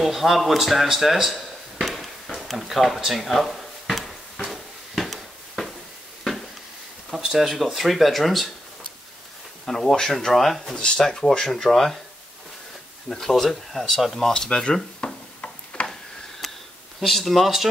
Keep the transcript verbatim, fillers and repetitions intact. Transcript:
All hardwoods downstairs and carpeting up. Upstairs we've got three bedrooms and a washer and dryer. There's a stacked washer and dryer in the closet outside the master bedroom. This is the master.